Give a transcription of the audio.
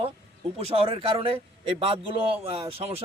উপশহরের কারণে এই বাঁধগুলো সমস্যা।